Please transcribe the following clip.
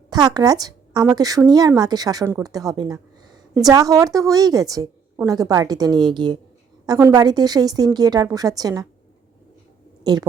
থাক রাজ, আমাকে শুনিয়ে আর মাকে শাসন করতে হবে না। যা হওয়ার তো হয়েই গেছে ওনাকে পার্টিতে নিয়ে গিয়ে। এখন বাড়িতে এসে এই সিন ক্রিয়েট আর পোষাচ্ছে না। এরপর।